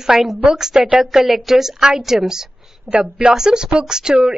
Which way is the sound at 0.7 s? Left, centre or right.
Right.